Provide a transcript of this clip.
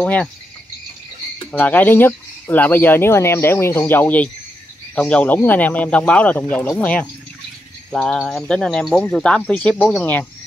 Ha. Là cái thứ nhất là bây giờ nếu anh em để nguyên thùng dầu gì, thùng dầu lủng anh em, em thông báo là thùng dầu lủng rồi ha. Là em tính anh em 4,8 triệu phí ship 400 ngàn.